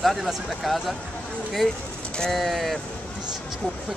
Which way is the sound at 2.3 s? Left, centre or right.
Centre.